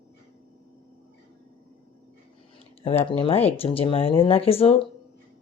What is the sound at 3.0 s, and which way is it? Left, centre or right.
Speech, left.